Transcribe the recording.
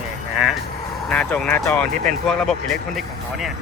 นะฮะหน้าจอที่เป็นพวกระบบอิเล็กทรอนิกส์ของเขาเนี่ย